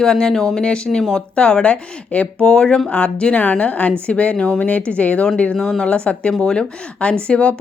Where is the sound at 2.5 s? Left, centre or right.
Centre.